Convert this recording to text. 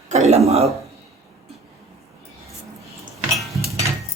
கடல மாவு.